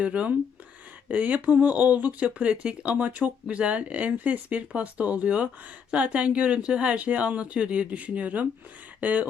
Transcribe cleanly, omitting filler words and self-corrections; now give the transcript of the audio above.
Yapımı oldukça pratik ama çok güzel, enfes bir pasta oluyor. Zaten görüntü her şeyi anlatıyor diye düşünüyorum.